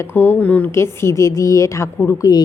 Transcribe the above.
দেখো উনুনকে সিদে দিয়ে ঠাকুরকে।